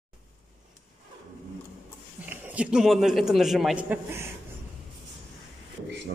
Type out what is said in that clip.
Я думала, это нажимать.